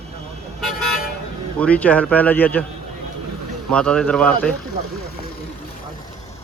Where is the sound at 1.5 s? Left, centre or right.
Centre.